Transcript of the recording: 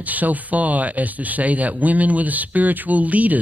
So far as to say that women were the spiritual leaders.